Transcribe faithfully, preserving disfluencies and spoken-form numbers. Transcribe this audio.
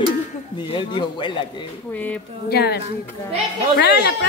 Ni él dijo, huela, que. Ya, a ver. Pruébala, pruébala.